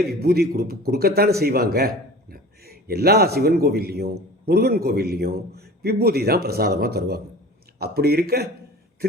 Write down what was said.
விபூதி கொடுக்கத்தானே செய்வாங்க. எல்லா சிவன் கோவில்லையும் முருகன் கோவில்லையும் விபூதி தான் பிரசாதமாக தருவாங்க. அப்படி இருக்க.